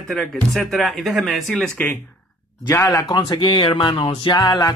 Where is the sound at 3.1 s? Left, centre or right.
Left.